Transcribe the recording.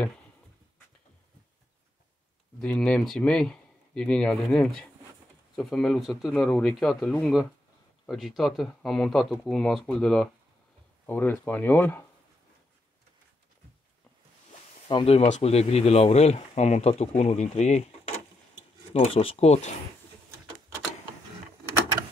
Din nemții mei, din linia de nemți. Este o femeluță tânără, urecheată, lungă, agitată. Am montat-o cu un mascul de la Aurel Spaniol. Am doi masculi de gri de la Aurel, am montat-o cu unul dintre ei. Nu o să o scot.